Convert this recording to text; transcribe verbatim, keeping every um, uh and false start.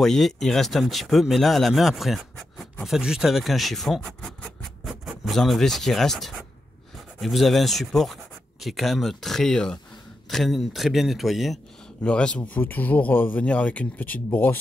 Voyez, il reste un petit peu, mais là, à la main après. En fait, juste avec un chiffon, vous enlevez ce qui reste et vous avez un support qui est quand même très, euh, très, très bien nettoyé. Le reste, vous pouvez toujours euh, venir avec une petite brosse.